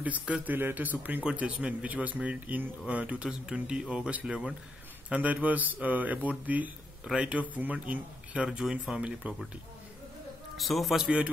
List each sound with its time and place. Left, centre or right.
0.0 s speech: right
1.2 s speech: right
4.1 s speech: right
8.5 s speech: centre
9.2 s speech: right
10.6 s speech: centre